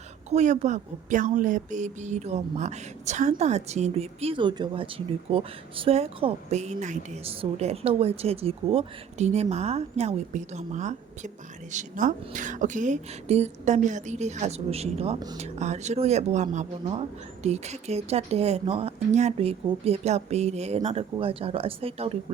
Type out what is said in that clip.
ကိုယ့်ရဲ့ဘဝကိုပြောင်းလဲပေးပြီးတော့မှချမ်းသာခြင်းတွေပြည့်စုံကြွယ်ဝခြင်းတွေကိုဆွဲခေါ်ပေးနိုင်တယ်ဆိုတဲ့လျှို့ဝှက်ချက်ကြီးကိုဒီနေ့မှာမျှဝေပေးသွားမှာဖြစ်ပါတယ်ရှင်နော်။ Okay ဒီသံပရာသီးလေးဟာဆိုလို့ရှိရင်တော့တချို့တို့ရဲ့ဘဝမှာပေါ့နော်ဒီခက်ခဲကြက်တဲ့နော်အညံ့တွေကိုပြေပြောက်ပေးတယ်။နောက်တစ်ခုကကြတော့အဆိပ်တောက်တွေကို